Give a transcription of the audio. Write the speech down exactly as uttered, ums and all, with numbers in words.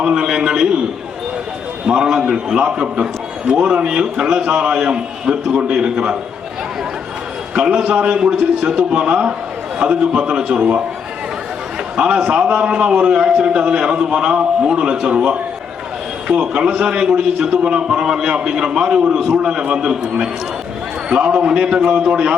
காவல் நிலையங்களில் மரணங்கள், லாக்அப் டெத். ஓரணியில் கள்ளச்சாராயம் விற்று கொண்டே இருக்கிறார். கள்ளச்சாராயம் குடிச்சிட்டு செத்து போனா அதுக்கு பத்து லட்சம் ரூபா. ஆனா சாதாரணமா ஒரு ஆக்சிடென்ட் அதுல இறந்து போனா மூணு லட்சம் ரூபா. ஓ, கள்ளச்சாராயம் குடிச்சு செத்து போனா பரவாயில்லையா அப்படிங்கிற மாதிரி ஒரு சூழ்நிலை வந்திருக்கு இன்னைக்கு. திராவிட முன்னேற்ற கழகத்தோட.